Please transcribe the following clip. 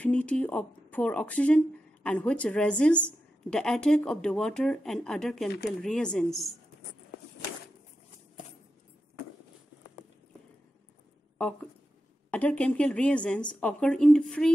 Affinity for oxygen and which resists the attack of the water and other chemical reagents. Other chemical reagents occur in the free.